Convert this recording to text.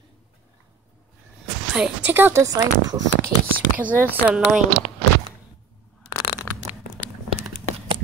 Alright, take out this slime proof case because it's annoying.